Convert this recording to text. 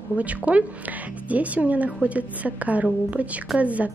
Здесь у меня находится коробочка с